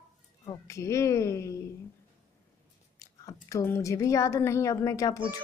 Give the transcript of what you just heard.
Okay, अब तो मुझे भी याद नहीं, अब मैं क्या पूछूं।